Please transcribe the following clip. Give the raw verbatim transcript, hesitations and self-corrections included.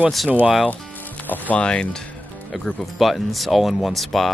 Once in a while, I'll find a group of buttons all in one spot.